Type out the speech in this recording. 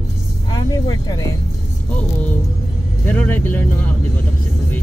Ah, may work ka rin? Oo. Pero regular na nga ako, di ba? Tapos yung probation.